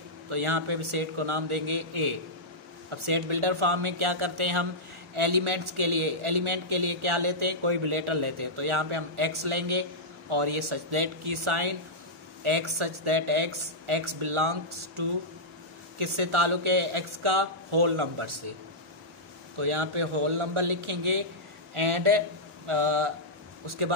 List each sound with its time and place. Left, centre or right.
0.3 s a man's voice: right
19.6 s a man's voice: right